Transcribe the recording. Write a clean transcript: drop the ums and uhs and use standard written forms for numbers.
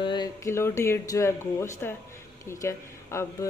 Kilo 1.5 जो है गोश्त है, ठीक है। अब।